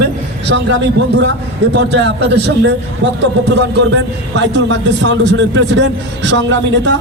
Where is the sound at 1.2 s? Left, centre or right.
Right.